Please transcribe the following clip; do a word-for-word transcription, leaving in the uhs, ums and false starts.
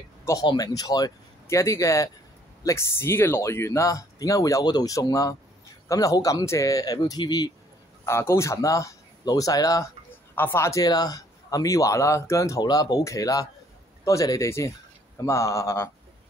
各項名菜嘅一啲嘅歷史嘅來源啦，點解會有嗰道餸啦？咁就好感謝誒 ViuT V 啊高層啦、老細啦、阿花姐啦、阿 Miwa 啦、姜濤啦、保錡啦，多謝你哋先。咁啊〜